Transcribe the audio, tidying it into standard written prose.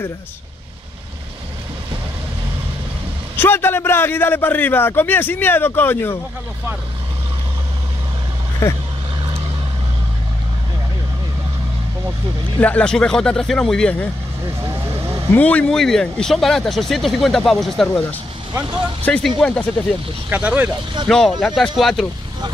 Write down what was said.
Suelta el embrague y dale para arriba. Con miedo, sin miedo, coño. Mojan los faros. Mira, mira, mira. Cómo sube. Mira. La VJ tracciona muy bien, ¿eh? Sí. Muy, muy bien. Y son baratas, son 150 pavos estas ruedas. ¿Cuánto? 650, 700. ¿Cada rueda? No, las otras 4.